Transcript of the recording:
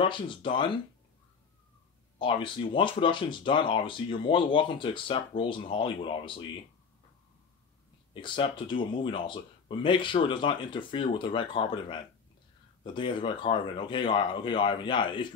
Production's done, obviously. Once production's done, obviously, you're more than welcome to accept roles in Hollywood, obviously. Except to do a movie also. But make sure it does not interfere with the red carpet event. The day of the red carpet event. Okay, Ivan, yeah, if